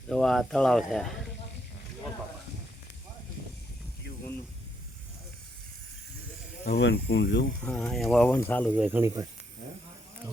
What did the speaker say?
જો આ તળાવ છે. હવન કુંડ જો. હા, અહીંયા હવન ચાલુ જ હોય ઘણી વાર.